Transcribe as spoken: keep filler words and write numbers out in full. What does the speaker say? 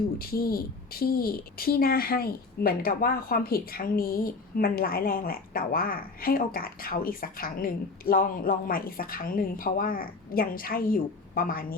อยู่ที่ที่ที่น่าให้เหมือนกับว่าความผิดครั้งนี้มันร้ายแรงแหละ แต่ว่าให้โอกาสเขาอีกสักครั้งหนึ่งลองลองใหม่อีกสักครั้งหนึ่งเพราะว่ายังใช่อยู่ประมาณนี้